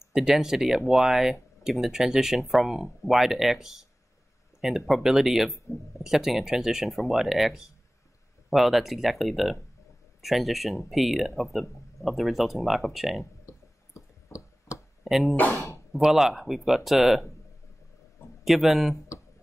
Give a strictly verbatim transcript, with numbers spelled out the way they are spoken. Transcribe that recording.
The density at y, given the transition from y to x, and the probability of accepting a transition from y to x, well, that's exactly the transition P of the of the resulting Markov chain. And voila, we've got uh, given.